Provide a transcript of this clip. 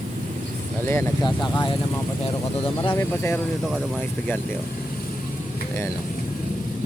Bale yan, nagsasakayan ng mga pasahero katoda. Marami pasahero dito katoda, mga estudyante oh. Ayan oh.